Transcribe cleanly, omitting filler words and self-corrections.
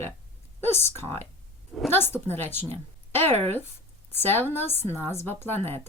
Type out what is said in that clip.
The sky. Наступне речення. Earth – це в нас назва планети.